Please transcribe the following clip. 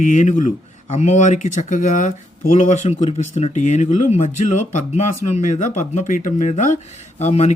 ఏనుగులు అమ్మవారికి చక్కగా పూల వర్షం కురిపిస్తున్నట్టు ఏనుగులు, మధ్యలో పద్మాసనం మీద పద్మపీఠం మీద మనకి.